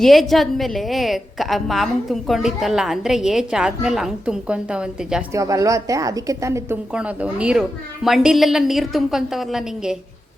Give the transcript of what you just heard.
Age ಆದಮೇಲೆ ಮಾಮಂಗೆ ತುಂಬ್ಕೊಂಡಿತ್ತಲ್ಲ, ಅಂದರೆ age ಆದಮೇಲೆ ಹಂಗೆ ತುಂಬ್ಕೊಂತಾವಂತೆ ಜಾಸ್ತಿ ಅವಲ್ವಾ ಅತ್ತೆ? ಅದಕ್ಕೆ ತಾನೇ ತುಂಬ್ಕೊಳೋದು ನೀರು. ಮಂಡಿಲೆಲ್ಲ ನೀರು ತುಂಬ್ಕೊಂತಾವಲ್ಲ ನಿಂಗೆ.